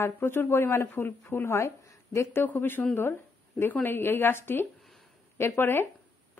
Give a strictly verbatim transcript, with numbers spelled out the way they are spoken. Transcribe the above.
আর প্রচুর পরিমাণে ফুল ফুল হয়, দেখতেও খুবই সুন্দর। দেখুন এই এই গাছটি। এরপরে।